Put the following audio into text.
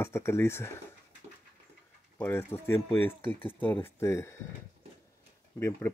Hasta que le hice para estos tiempos, y es que hay que estar bien preparado.